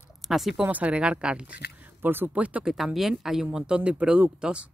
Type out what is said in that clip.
Así podemos agregar calcio. Por supuesto que también hay un montón de productos.